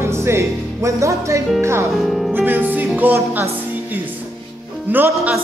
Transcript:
Will say, when that time comes, we will see God as He is, not as